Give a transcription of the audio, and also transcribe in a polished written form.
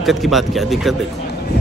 दिक्कत की बात क्या है, दिक्कत देखो।